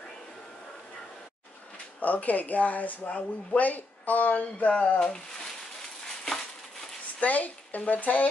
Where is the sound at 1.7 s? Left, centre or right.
Left.